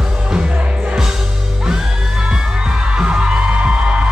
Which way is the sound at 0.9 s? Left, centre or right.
Centre.